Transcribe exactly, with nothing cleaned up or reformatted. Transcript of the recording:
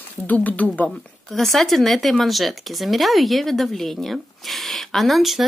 Дуб дубом. Касательно этой манжетки. Замеряю Еве давление. Она начинает